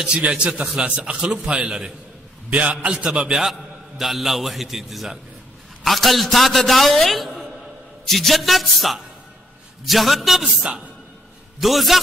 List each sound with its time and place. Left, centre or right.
0.4 s a man's voice: centre
2.5 s a man's voice: right
3.1 s a woman's voice: centre
10.4 s a woman's voice: centre
11.6 s a man's voice: centre